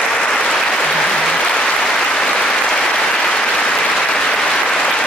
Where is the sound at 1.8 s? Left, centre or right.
Centre.